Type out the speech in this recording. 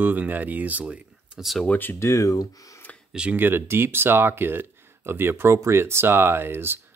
Moving that easily. And so what you do is you can get a deep socket of the appropriate size.